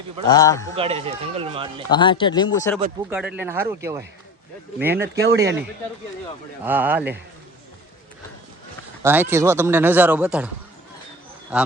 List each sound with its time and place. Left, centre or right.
0.3 s speech: centre
0.8 s speech: centre
1.9 s speech: centre
3.1 s speech: centre
5.2 s speech: right
6.7 s speech: centre
9.0 s speech: centre